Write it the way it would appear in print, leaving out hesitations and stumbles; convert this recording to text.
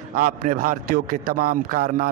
आपने भारतीयों के तमाम कारनामे।